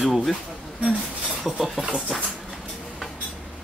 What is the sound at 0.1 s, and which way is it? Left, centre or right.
Speech, centre.